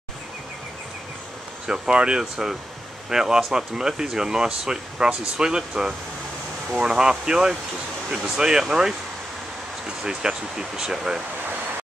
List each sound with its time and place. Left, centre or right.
1.7 s speech: right